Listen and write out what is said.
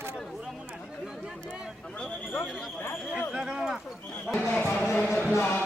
పాఠశాల తరఫున.